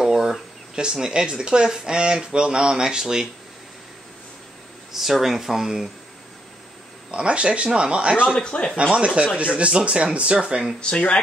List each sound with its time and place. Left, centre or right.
0.0 s speech: centre
4.9 s speech: centre
7.1 s speech: right
8.4 s speech: left
8.9 s speech: right
10.8 s speech: left